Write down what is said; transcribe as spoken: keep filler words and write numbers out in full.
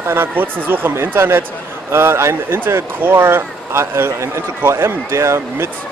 Einer kurzen Suche im Internet äh, ein Intel Core, äh, ein Intel Core M, der mit